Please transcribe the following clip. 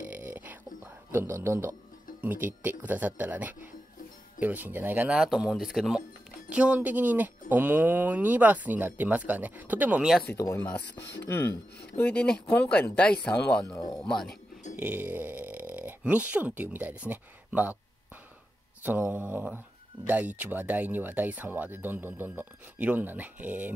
どんどんどんどん見ていってくださったらね、よろしいんじゃないかなと思うんですけども、基本的にね、オムニバスになってますからね、とても見やすいと思います。うん。それでね、今回の第3話の、まあね、ミッションっていうみたいですね。まあ、その、第1話、第2話、第3話でどんどんどんどん、いろんなね、